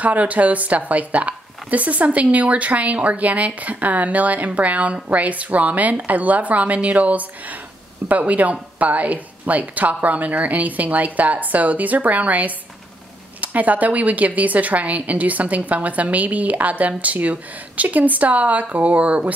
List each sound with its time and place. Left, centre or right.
0.0 s a woman's voice: right